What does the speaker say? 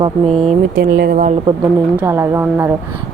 పాపం ఏమీ తినలేదు వాళ్ళు, పొద్దున్న నుంచి అలాగే ఉన్నారు.